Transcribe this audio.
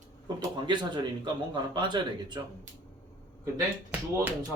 그럼 또 관계사절이니까 뭔가 하나 빠져야 되겠죠. 근데 주어 동사.